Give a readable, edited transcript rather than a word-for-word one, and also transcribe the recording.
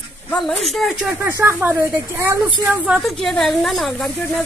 Vallahi 3 dənə körpə uşaq var öydə. Əlini suya uzadır, gedib əlindən alıram. Gör nə.